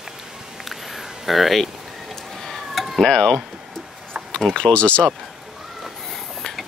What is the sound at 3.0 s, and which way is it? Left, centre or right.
Speech, centre.